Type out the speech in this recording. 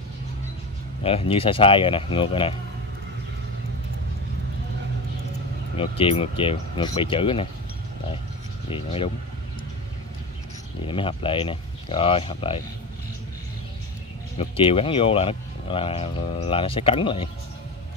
Đây, hình như sai sai rồi nè, ngược rồi nè. Ngược chiều, ngược chiều, ngược bị chữ nè. Đây, gì nó mới đúng. Gì nó mới hợp lệ nè. Rồi, hợp lệ. Ngược chiều gắn vô là nó sẽ cấn lại.